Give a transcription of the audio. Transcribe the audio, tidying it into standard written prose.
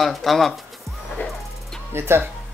Tamam. Yeter.